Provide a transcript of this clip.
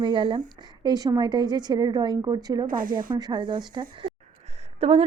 গেলাম। এই সময়টাই যে ছেলে ড্রয়িং করছিল, বাজে এখন 10:30। তো বন্ধুরা।